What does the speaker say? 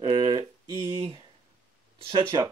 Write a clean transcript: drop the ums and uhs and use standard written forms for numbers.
I trzecia